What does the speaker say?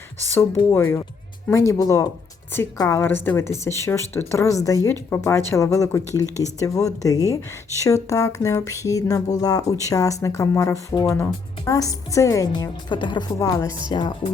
Собою. Мені було цікаво роздивитися, що ж тут роздають. Побачила велику кількість води, що так необхідна була учасникам марафону. На сцені фотографувалися.